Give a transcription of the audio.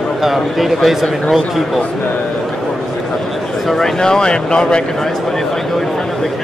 database of enrolled people. So right now I am not recognized, but if I go in front of the